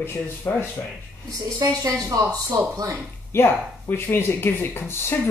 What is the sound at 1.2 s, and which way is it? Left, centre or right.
A woman's voice, right.